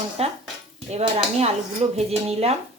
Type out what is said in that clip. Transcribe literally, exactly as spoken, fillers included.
এবার আমি আলুগুলো ভেজে নিলাম।